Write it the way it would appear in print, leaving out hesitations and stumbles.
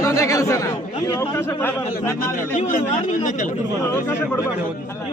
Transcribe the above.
ಕೆಲಸ.